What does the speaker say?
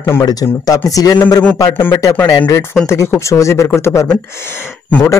নাম্বারের জন্য। তো আপনি সিরিয়াল নাম্বার এবং পার্ট নাম্বারটি আপনার অ্যান্ড্রয়েড ফোন থেকে খুব সহজে বের করতে পারবেন। ভোটার।